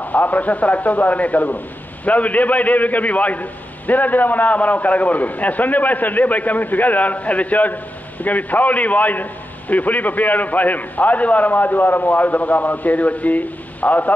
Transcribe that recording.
ఆ ప్రశస్త రక్తం ద్వారానే కలుగును. Thus, day by day we can be washed. దినదినమున మనం కడగబడుదుము. And Sunday by Sunday, by coming together as a church, we can be thoroughly washed to be fully prepared for Him. ఆదివారం ఆదివారము ఆ విధముగా మనం చేరి వచ్చి ఆ.